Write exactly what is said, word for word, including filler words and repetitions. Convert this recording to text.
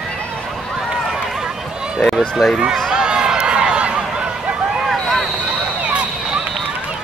Davis ladies.